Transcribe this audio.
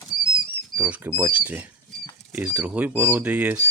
Трошки, бачите, із другої породи є.